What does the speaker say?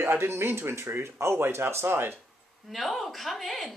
I didn't mean to intrude. I'll wait outside. No, come in.